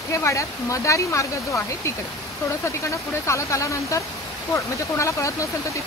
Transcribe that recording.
वाड्यात मदारी मार्ग जो आहे तिकडे थोडंसं तिकडनं पुढे चालत आल्यानंतर म्हणजे कोणाला कळत नसेल तर तिथे.